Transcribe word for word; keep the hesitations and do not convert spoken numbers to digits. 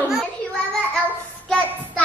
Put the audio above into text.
And whoever else gets that.